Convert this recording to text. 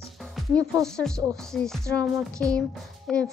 New posters of this drama came.